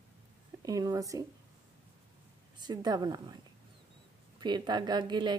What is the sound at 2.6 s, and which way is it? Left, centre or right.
Speech, centre.